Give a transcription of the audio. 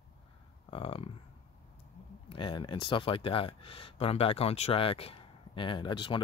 And stuff like that. But I'm back on track, and I just wanted